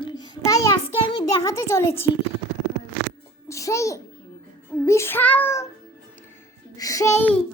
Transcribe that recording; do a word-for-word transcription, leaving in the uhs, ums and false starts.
তাই আজকে আমি দেখাতে চলেছি সেই বিশাল সেই।